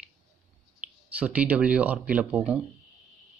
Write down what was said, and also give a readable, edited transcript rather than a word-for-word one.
So TWRPயில் போகும்.